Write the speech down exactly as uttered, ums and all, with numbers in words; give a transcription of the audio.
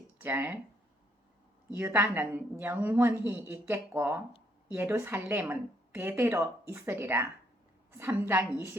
절 유다는 영원히 있겠고 예루살렘은 대대로 있으리라. 삼 장 이십.